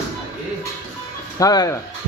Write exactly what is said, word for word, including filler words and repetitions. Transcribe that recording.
Aí. Tá, galera.